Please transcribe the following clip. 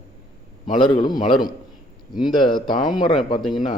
மலர்களும் மலரும். இந்த தாமரை பார்த்திங்கன்னா.